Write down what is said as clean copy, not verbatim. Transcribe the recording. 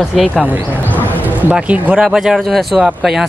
बस यही काम होता है। बाकी घोड़ा बाज़ार जो है सो आपका यहाँ।